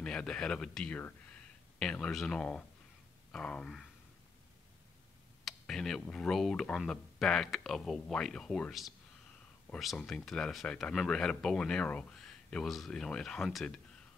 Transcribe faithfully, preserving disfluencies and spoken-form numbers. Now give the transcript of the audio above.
And it had the head of a deer, antlers and all. Um, and it rode on the back of a white horse or something to that effect. I remember it had a bow and arrow. It was, you know, it hunted.